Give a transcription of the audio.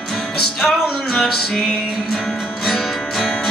A stolen love scene.